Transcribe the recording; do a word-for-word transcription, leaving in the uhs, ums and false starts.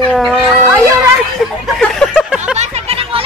Ayun na.